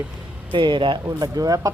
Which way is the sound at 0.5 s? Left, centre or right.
Right.